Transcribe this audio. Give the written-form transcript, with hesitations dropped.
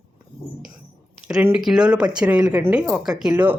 2 కిలోలు పచ్చి రొయ్యలకండి 1 కిలో.